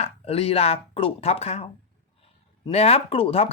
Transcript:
ลีลากรุทับข้าว นะครับกรุทับ